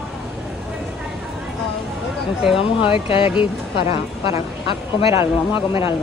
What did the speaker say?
Ok, vamos a ver qué hay aquí para comer algo. Vamos a comer algo.